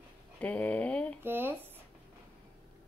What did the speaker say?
This.